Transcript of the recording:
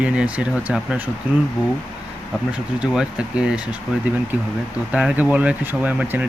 নিয়ে এসেছি, সেটা হচ্ছে আপনার শত্রুর বউ, আপনার শত্রুর যে ওয়াইফ, তাকে শেষ করে দিবেন কীভাবে। তো তার আগে বলে রাখি, সবাই আমার চ্যানেল।